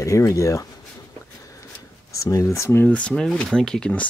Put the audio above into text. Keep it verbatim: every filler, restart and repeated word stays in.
Here we go. Smooth, smooth, smooth. I think you can